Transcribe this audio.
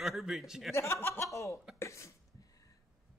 Garbage out. No.